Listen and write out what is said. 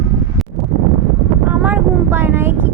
আমার ঘুম পায় না, এ কি?